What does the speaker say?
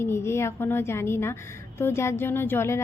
নিজেই এখনও জানি না। তো যার জন্য জলের।